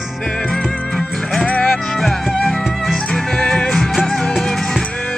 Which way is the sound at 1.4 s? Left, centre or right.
Left.